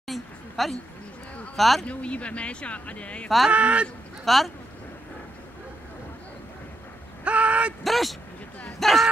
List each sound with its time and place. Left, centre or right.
0.0 s a sound: centre
1.6 s speech: centre
1.9 s speech: left
3.5 s speech: right
4.2 s speech: centre
7.2 s a sound: right
7.8 s speech: centre